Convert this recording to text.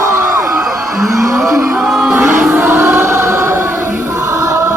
안녕하세요.